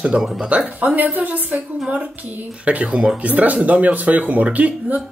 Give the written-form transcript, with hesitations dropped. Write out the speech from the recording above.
Dom chyba, tak? On miał cały czas swoje humorki. Jakie humorki? Straszny Dom miał swoje humorki? No.